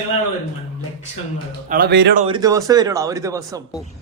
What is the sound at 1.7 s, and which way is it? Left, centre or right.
Speech, right.